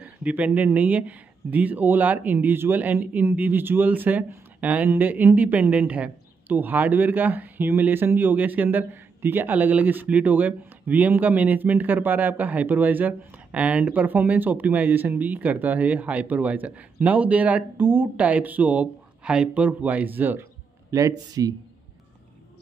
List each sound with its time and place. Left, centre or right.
0.0 s speech: right
17.7 s speech: right
18.1 s speech: right
20.9 s speech: right